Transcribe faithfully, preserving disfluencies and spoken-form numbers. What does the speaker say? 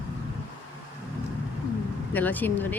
อืมเดี๋ยวเราชิมดูดิ